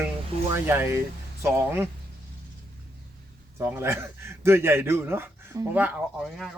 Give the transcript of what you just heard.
ตัวใหญ่สอง สองอะไร ตัวใหญ่ดุเนาะเพราะว่าเอาง่ายๆ